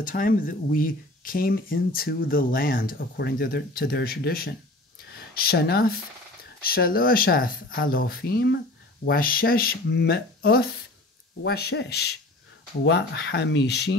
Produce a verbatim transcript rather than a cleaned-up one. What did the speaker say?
Time that we came into the land, according to their, to their tradition. Shanath shaloshath alofim washesh me'oth washesh wa'hamishim.